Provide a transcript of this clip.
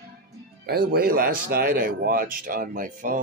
By the way, last night I watched on my phone.